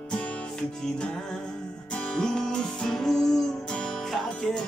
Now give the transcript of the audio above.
好きなブルースかけ。